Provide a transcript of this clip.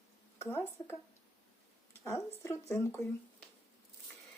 Класика, але з родзинкою.